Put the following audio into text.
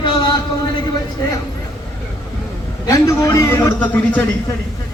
അക്കൗണ്ടിലേക്ക് സ്നേഹം 2 കോടി കൊടുത്ത തിരിച്ചടി.